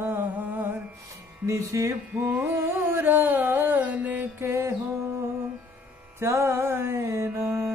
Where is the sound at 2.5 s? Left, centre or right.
Right.